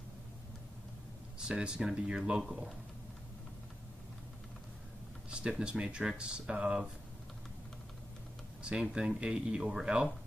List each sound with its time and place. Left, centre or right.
1.5 s speech: centre
5.3 s speech: centre
8.6 s speech: centre